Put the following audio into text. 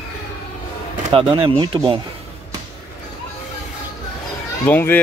Tá dando é muito bom. Vamos ver.